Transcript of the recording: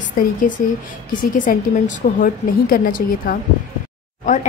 इस तरीके से किसी के सेंटिमेंट्स को हर्ट नहीं करना चाहिए था। और।